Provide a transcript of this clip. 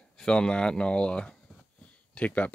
Film that, and I'll take that.